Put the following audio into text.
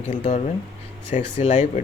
খেলতে পারবেন। Sexy life.